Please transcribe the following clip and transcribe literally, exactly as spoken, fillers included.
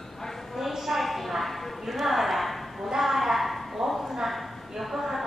停車駅は湯河原、小田原、大船、横浜。